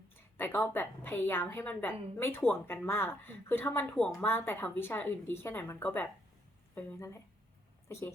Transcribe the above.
แต่ก็แบบพยายามให้มันแบบไม่ถ่วงกันมากอะคือถ้ามันถ่วงมากแต่ทำวิชาอื่นดีแค่ไหนมันก็แบบ เออนั่นแหละ โอเค